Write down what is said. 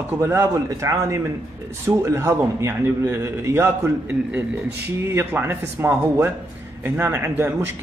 اكو بلابل تعاني من سوء الهضم، يعني ياكل الشيء يطلع نفس ما هو، هنا عنده مشكلة.